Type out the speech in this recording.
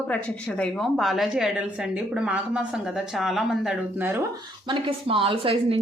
ప్రత్యక్ష దైవం బాలాజీ ఐడల్స్ అండి. ఇప్పుడు మాఘమాసం కదా, చాలా మంది అడుగుతున్నారు. మనకి స్మాల్ సైజ్ నుంచి.